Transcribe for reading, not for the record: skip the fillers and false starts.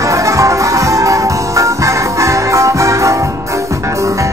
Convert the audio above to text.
(no speech)